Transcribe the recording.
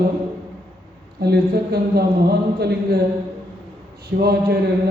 ಅಲ್ಲಿರ್ತಕ್ಕಂಥ ಮಹಾಂತಲಿಂಗ ಶಿವಾಚಾರ್ಯರನ್ನ.